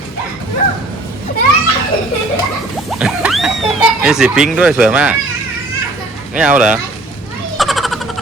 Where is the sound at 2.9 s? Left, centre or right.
Centre.